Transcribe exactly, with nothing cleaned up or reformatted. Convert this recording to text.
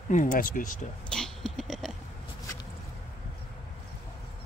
Mm, that's good stuff.